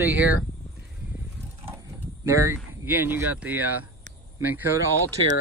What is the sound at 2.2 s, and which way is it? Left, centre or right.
Speech, centre.